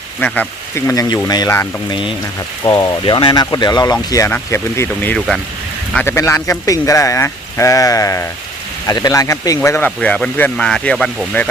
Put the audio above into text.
นะครับ ซึ่งมันยังอยู่ในลานตรงนี้นะครับ ก็เดี๋ยวในอนาคตเดี๋ยวเราลองเคลียร์นะเคลียร์พื้นที่ตรงนี้ดูกัน อาจจะเป็นลานแคมปิ้งก็ได้นะ อาจจะเป็นลานแคมปิ้งไว้สำหรับเผื่อเพื่อนๆมาเที่ยวบ้านผมเลย